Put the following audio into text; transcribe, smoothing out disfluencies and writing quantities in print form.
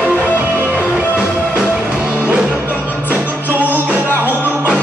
When I'm gonna take control, get a hold of my.